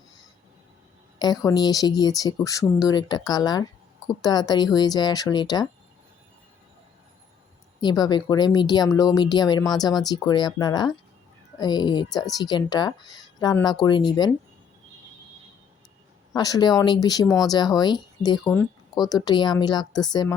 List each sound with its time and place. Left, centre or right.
1.2 s speech: centre
7.8 s a woman's voice: centre
16.3 s speech: centre